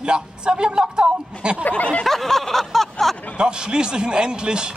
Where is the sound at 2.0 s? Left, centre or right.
Centre.